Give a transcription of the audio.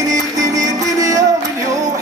ديني ديني يا من يوم.